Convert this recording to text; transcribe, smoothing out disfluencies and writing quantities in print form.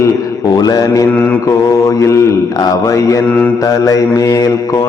புலனின் கோயில் அவையென் தலைமேல்.